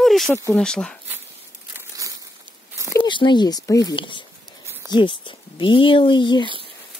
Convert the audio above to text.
Решетку нашла. Конечно, есть, появились. Есть белые.